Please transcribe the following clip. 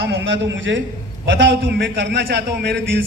होगा तो मुझे बताओ तुम, मैं करना चाहता हूँ मेरे दिल।